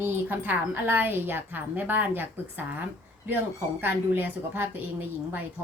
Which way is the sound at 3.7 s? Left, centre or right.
Right.